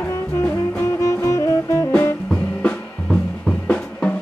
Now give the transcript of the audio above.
(no speech)